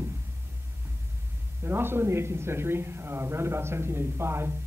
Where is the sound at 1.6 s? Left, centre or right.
Right.